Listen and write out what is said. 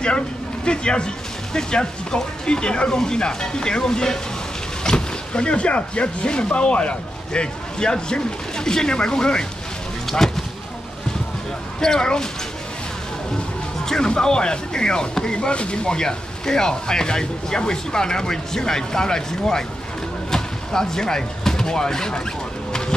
这只是这只一个1.2公斤啦，1.2公斤。馆长写一条1200块啦，对，一条1200公克的，来，这话讲1200块啦，这顶哦，这买2斤半去啊，这哦，哎来，一条卖400，两卖1000来，三来1000块，三1000来，五来1000来。